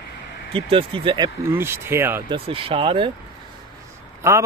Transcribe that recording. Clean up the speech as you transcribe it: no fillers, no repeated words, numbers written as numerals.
Gibt das diese App nicht her. Das ist schade. Aber